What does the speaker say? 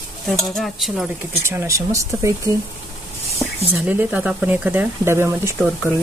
तर बघा, आजचे लाडू किती छान असे मस्तपैकी झालेले आहेत. आता आपण एखाद्या डब्यामध्ये स्टोअर करूया.